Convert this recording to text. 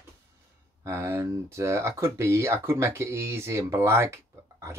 And I could make it easy and blag, but I